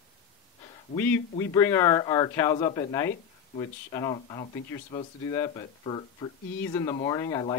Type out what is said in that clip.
We bring our cows up at night, which I don't think you're supposed to do that, but for ease in the morning, I like.